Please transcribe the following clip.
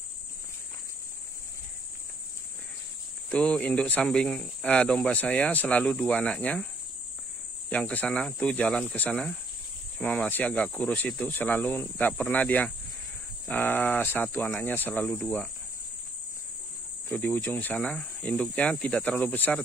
Itu induk sambing domba saya selalu dua anaknya. Yang ke sana tuh jalan ke sana. Cuma masih agak kurus itu, selalu tak pernah dia satu anaknya, selalu dua. Itu di ujung sana, induknya tidak terlalu besar.